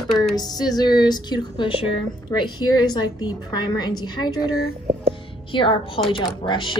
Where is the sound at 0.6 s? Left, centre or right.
Centre.